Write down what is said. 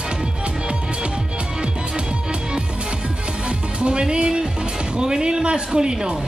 Juvenil masculino.